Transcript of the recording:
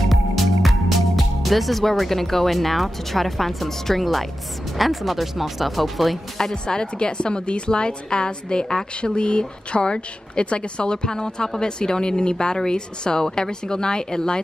This is where we're gonna go in now to try to find some string lights and some other small stuff, hopefully. I decided to get some of these lights as they actually charge. It's like a solar panel on top of it, so you don't need any batteries. So every single night it lights